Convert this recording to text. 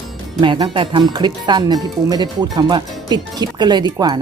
แหมตั้งแต่ทำคลิปสั้นนะพี่ปูไม่ได้พูดคำว่าปิดคลิปกันเลยดีกว่า